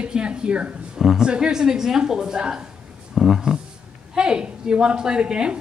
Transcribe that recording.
Can't hear. So here's an example of that. Hey, do you want to play the game?